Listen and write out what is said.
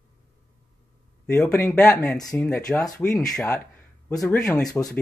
The opening Batman scene that Joss Whedon shot was originally supposed to be